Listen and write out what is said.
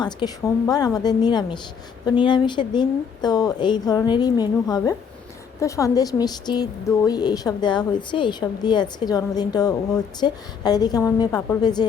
আজকে সোমবার, আমাদের নিরামিষ, তো নিরামিষের দিন তো এই ধরনেরই মেনু হবে। তো সন্দেশ, মিষ্টি, দই এইসব দেওয়া হয়েছে। এইসব দিয়ে আজকে জন্মদিনটা হচ্ছে। আর এদিকে আমার মেয়ে পাঁপড় ভেজে।